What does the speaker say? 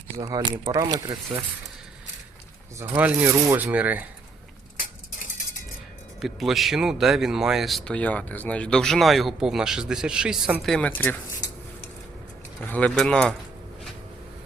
Загальні параметри — це загальні розміри під площину, де він має стояти. Значить, довжина його повна 66 см, глибина.